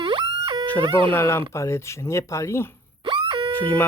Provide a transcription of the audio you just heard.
Czerwona lampa LED się nie pali, czyli